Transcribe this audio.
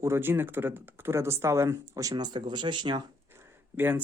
Urodziny, które dostałem 18 września, więc.